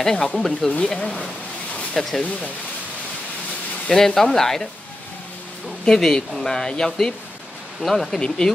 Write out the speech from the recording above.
Thấy họ cũng bình thường như ai, thật sự như vậy. Cho nên tóm lại đó, cái việc mà giao tiếp nó là cái điểm yếu.